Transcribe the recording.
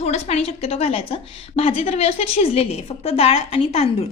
थोडंच पाणी शक्यतो घालायचं. भाजी तर व्यवस्थित शिजलेली आहे, फक्त डाळ आणि तांदूळ.